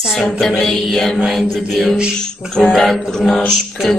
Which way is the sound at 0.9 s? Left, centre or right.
Centre.